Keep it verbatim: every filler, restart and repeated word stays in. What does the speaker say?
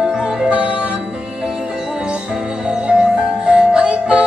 O Panginoon, ay.